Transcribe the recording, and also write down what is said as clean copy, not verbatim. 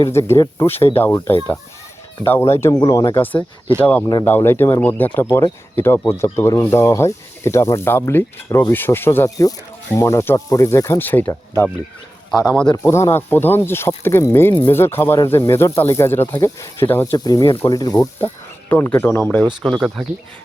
যে গ্রেড 2 সেই ডাউলটা, এটা ডাউল আইটেমগুলো অনেক আছে, এটাও আপনার ডাউল আইটেমের মধ্যে একটা পড়ে, এটাও পর্যাপ্ত পরিমাণ দেওয়া হয়। এটা আপনার ডাবলি রবি শস্য জাতীয় মনে চটপটি যেখান সেইটা ডাবলি। আর আমাদের প্রধান প্রধান যে সবথেকে মেইন মেজর খাবারের যে মেজর তালিকা যেটা থাকে সেটা হচ্ছে প্রিমিয়ার কোয়ালিটির ভুট্টা, টনকে টন আমরা ইউজ করে থাকি।